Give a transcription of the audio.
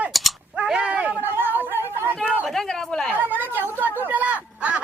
એ, ભજન કરવા બોલાય. મને કેવું તો હતું પેલા.